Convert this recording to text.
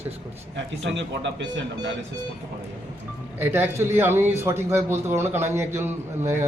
শেষ করছি। একই সঙ্গে কটা পেশেন্ট ডায়ালিসিস করতে পারা যাবে? এটা অ্যাকচুয়ালি আমি সঠিকভাবে বলতে পারবো না, কারণ আমি একজন